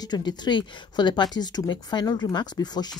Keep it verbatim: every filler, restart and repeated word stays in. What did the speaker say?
twenty-three for the parties to make final remarks before she